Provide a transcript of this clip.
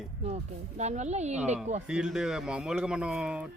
Okay, దానివల్ల yield ఎక్కువ. Field మామూలుగా మనం.